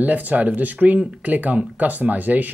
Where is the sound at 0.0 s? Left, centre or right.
Right.